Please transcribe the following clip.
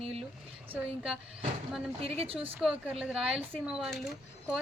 నీళ్ళు. సో ఇంకా మనం తిరిగి చూసుకోకర్లేదు. రాయలసీమ వాళ్ళు.